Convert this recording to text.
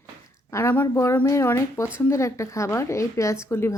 আর আমার বড় মেয়ের অনেক পছন্দের একটা খাবার এই পেঁয়াজকলি।